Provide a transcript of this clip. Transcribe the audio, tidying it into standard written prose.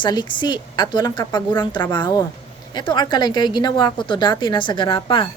Saliksi at walang kapagurang trabaho. Etong alkaline kaya ginawa ko to dati nasa garapa.